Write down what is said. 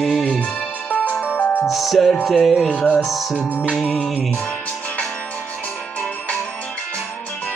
Une seule terre à semer.